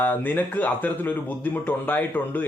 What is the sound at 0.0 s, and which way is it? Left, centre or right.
A man's voice, left.